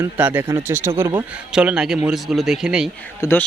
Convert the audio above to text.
তা দেখানোর চেষ্টা করব। চলেন আগে মরিচগুলো দেখে নেই। তো।